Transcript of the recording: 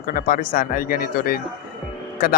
Na parisan ay ganito rin.